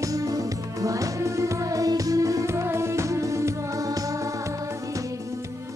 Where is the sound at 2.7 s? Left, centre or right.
Right.